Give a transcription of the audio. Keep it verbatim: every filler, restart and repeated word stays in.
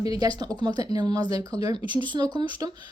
Biri gerçekten okumaktan inanılmaz zevk alıyorum. Üçüncüsünü okumuştum.